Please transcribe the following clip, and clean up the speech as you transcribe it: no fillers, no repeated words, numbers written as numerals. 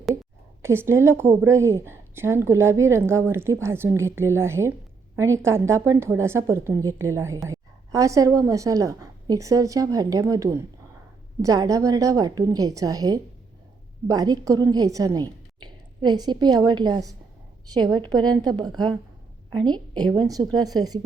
खिसलेलं खोबरं हे छान गुलाबी रंगावरती भाजून घेतलेलं आहे आणि कांदा पण थोडासा परतून घेतलेला आहे. हा सर्व मसाला मिक्सरच्या भांड्यामधून जाडाभरडा वाटून घ्यायचा आहे, बारीक करून घ्यायचा नाही. रेसिपी आवडल्यास शेवटपर्यंत बघा आणि A1 सुग्रास रेसिपी.